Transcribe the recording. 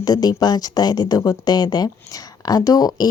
ದೀಪ ಹಚ್ತಾ ಇದ್ದಿದ್ದು ಗೊತ್ತೇ ಇದೆ ಅದು.